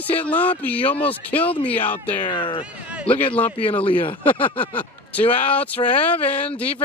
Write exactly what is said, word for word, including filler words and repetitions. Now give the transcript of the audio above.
Hit Lumpy. You almost killed me out there. Look at Lumpy and Aaliyah. Two outs for Heaven. Defense.